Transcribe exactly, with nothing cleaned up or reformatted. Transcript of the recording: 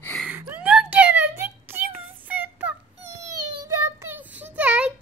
Não quero aqui você tá.